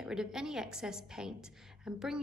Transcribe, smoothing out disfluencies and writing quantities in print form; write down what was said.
Get rid of any excess paint and bring